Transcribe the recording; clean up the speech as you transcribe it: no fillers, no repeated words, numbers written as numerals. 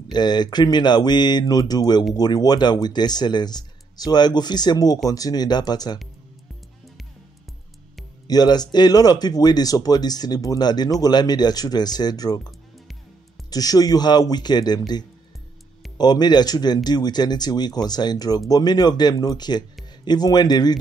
Criminal wey no do well, we go reward am with excellence. So I go feel say make we continue in that pattern. You understand? A lot of people wey dey support this Tinubu now, they no go like make their children sell drug. To show you how wicked dem dey. Or make their children deal with anything wey concern drug. But many of them no care. Even when they reach